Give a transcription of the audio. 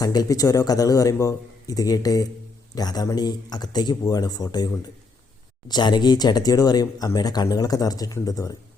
സങ്കല്പിച്ച് ഓരോ കഥകൾ പറയുമ്പോൾ ഇത് കേട്ട് രാധാമണി അകത്തേക്ക് പോവുകയാണ് ഫോട്ടോയും കൊണ്ട്. ജാനകി ചേട്ടത്തിയോട് പറയും, അമ്മയുടെ കണ്ണുകളൊക്കെ നിറഞ്ഞിട്ടുണ്ടെന്ന് പറയും.